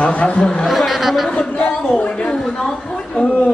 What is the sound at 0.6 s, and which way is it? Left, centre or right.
Speech, centre.